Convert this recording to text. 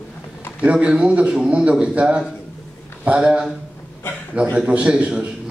Creo que el mundo es un mundo que está para los retrocesos.